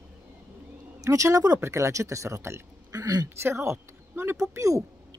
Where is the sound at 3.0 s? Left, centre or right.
Right.